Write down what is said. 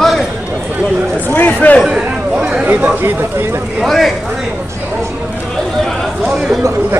إيدك إيدك إيدك.